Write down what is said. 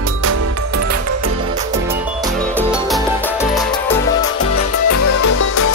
(no speech)